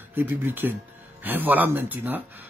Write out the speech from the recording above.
Républicaine. Et voilà maintenant.